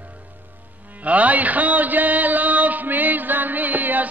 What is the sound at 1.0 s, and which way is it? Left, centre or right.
Music, right.